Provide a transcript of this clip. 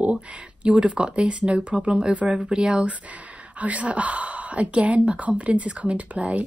You would have got this, no problem, over everybody else. I was just like, oh, again, my confidence is coming to play.